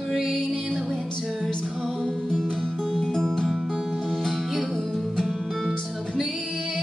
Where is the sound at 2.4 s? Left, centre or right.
Centre.